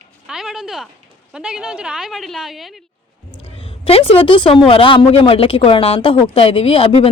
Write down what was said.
Hi ಮಾಡೊಂದು ಬಂದಾಗಿಂದ ಒಂಚೂರು hi ಮಾಡಿಲ್ಲ, ಏನಿಲ್ಲ. ಫ್ರೆಂಡ್ಸ್, ಇವತ್ತು ಸೋಮವಾರ, ಅಮ್ಮಗೆ ಮಡ್ಲಕ್ಕಿ ಕೊಡೋಣ ಅಂತ ಹೋಗ್ತಾ ಇದ್ದೀವಿ. ಅಭಿ.